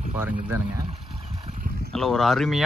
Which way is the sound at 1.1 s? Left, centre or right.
Right.